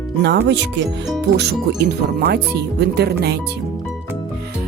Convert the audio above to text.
Навички пошуку інформації в інтернеті.